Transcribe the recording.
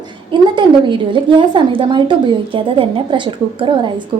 ഇന്നത്തെ എന്റെ വീഡിയോയിൽ ഗ്യാസ് അമിതമായിട്ട് ഉപയോഗിക്കാതെ തന്നെ പ്രഷർ കുക്കറോ റൈസ്